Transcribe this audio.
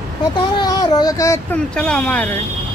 पता नहीं यार, ये कहे तुम चला हमारे।